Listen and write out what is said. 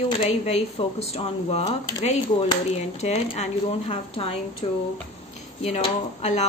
Very, very focused on work, very goal oriented, and you don't have time to, you know, allow.